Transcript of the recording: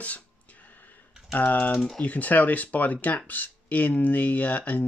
You can tell this by the gaps in the